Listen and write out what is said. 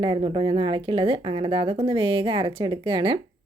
ഉണ്ടായിരുന്നു കേട്ടോ ഞാൻ നാളേക്കുള്ളത്. അങ്ങനെ അതൊക്കെ ഒന്ന് വേഗം അരച്ചെടുക്കുകയാണ്.